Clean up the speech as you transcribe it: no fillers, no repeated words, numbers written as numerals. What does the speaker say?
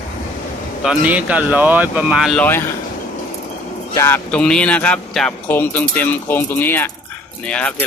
ตอนนี้ก็ร้อยประมาณ100จากตรงนี้นะครับ จากโครงตรงเต็มโครงตรงนี้อ่ะเนี่ยครับที่